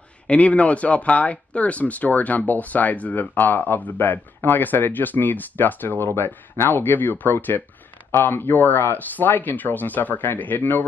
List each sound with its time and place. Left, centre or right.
0.3 s speech: left